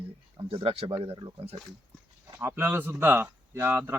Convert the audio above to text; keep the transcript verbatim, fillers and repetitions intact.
आमच्या द्राक्ष बागेदार लोकांसाठी. आपल्याला सुद्धा या द्राक्ष.